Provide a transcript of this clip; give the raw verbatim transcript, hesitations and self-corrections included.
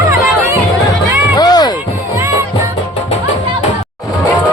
এই।